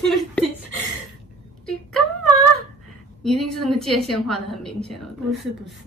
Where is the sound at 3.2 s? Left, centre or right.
Centre.